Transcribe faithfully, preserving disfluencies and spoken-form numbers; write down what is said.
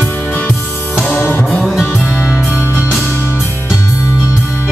All run away.